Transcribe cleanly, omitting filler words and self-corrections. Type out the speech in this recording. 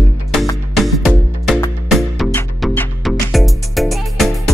(no speech)